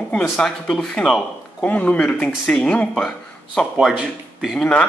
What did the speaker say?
Vamos começar aqui pelo final. Como o número tem que ser ímpar, só pode terminar.